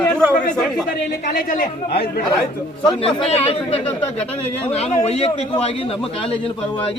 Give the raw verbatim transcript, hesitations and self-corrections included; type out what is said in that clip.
ಇಲ್ಲಿ ಕಾಲೇಜಲ್ಲಿ. ನಿನ್ನೆ ಆಗಿರ್ತಕ್ಕಂಥ ಘಟನೆಗೆ ನಾನು ವೈಯಕ್ತಿಕವಾಗಿ ನಮ್ಮ ಕಾಲೇಜಿನ ಪರವಾಗಿ.